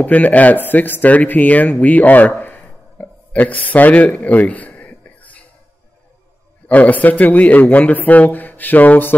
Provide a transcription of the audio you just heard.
Open at 6:30 p.m. We are excited. Effectively a wonderful show. So.